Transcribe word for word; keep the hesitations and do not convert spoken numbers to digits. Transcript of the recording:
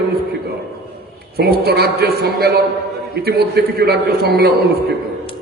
অনুষ্ঠিত হয়। সমস্ত রাজ্যের সম্মেলন, ইতিমধ্যে কিছু রাজ্য সম্মেলন অনুষ্ঠিত।